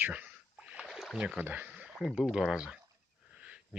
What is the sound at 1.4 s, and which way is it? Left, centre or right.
Speech, right.